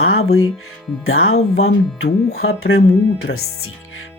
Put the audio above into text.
Слави дав вам духа премудрості.